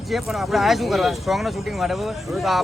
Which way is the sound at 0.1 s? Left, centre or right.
Centre.